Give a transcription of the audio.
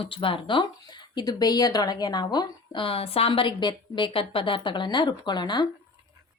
ಮುಚ್ಚಬಾರ್ದು. ಇದು ಬೇಯೋದ್ರೊಳಗೆ ನಾವು ಸಾಂಬಾರಿಗೆ ಬೇಕಾದ ಪದಾರ್ಥಗಳನ್ನು ರುಬ್ಕೊಳ್ಳೋಣ.